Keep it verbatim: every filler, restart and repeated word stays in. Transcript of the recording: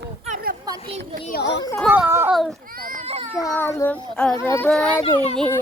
Araba geliyor. Korkalım araba geliyor.